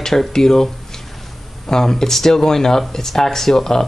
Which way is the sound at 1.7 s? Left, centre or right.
Centre.